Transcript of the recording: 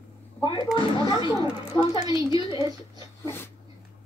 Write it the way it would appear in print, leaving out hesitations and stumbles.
Why are you going in circles? 170 do is.